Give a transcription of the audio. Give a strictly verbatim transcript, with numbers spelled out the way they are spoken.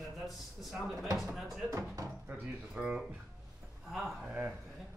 That's the sound it makes, and that's it? You have to use the throat. Ah, Yeah. Okay.